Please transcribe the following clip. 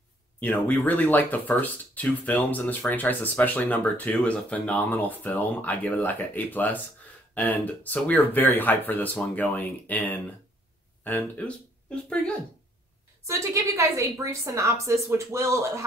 You know, we really like the first two films in this franchise, especially number 2 is a phenomenal film. I give it like an A+. And so we are very hyped for this one going in, and it was pretty good. So to give you guys a brief synopsis, which will